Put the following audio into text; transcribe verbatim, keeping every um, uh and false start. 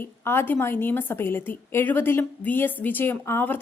ആദ്യമായി നിയമസഭയിലെത്തി. എഴുപതിലും V S വിജയം ആവർത്തിച്ചു.